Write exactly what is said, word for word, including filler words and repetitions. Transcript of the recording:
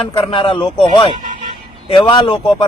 કરનારા લોકો હોય એવા લોકો પર.